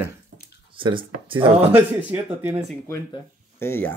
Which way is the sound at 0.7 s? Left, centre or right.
Right.